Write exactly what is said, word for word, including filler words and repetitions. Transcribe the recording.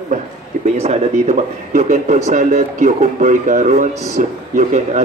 Iba yung salad dito, ma'am. You can put salad, cucumber, carrots. You can add.